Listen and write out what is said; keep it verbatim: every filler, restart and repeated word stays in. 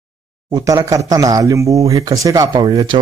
उतारा करताना लिंबू हे कसे कापावे याच्यावर.